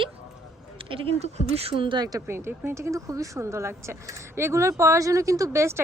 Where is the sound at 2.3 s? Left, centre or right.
Right.